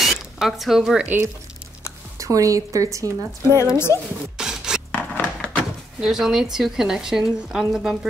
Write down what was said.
October 8th, 2013. That's Wait, let me see. There's only two connections on the bumper.